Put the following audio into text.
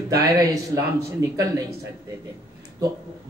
दायरा इस्लाम से निकल नहीं सकते थे। तो।